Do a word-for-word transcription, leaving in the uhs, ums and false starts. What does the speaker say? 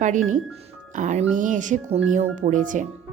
পারিনি, আর মেয়ে এসে ঘুমিয়েও পড়েছে।